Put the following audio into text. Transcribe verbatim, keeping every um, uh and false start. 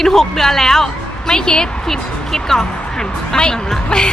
หกเดือนแล้ว ไม่คิด คิดคิดก่อนหัน ไม่ ละ ไม่